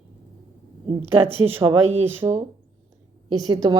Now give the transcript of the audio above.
কাছে সবাই এসো, এসে তোমার।